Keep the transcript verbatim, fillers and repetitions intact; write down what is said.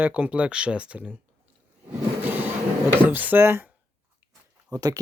Комплект шестерень. Оце все. Отакий.